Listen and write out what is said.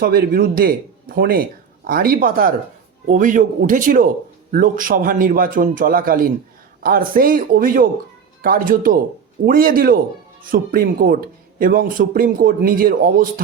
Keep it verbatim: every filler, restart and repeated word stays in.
বিরুদ্ধে ফোনে আড়ি পাতার অভিযোগ উঠেছিল লোকসভা নির্বাচন চলাকালীন। আর সেই অভিযোগ কার্যত উড়িয়ে দিল সুপ্রিম কোর্ট এবং সুপ্রিম কোর্ট নিজের অবস্থান।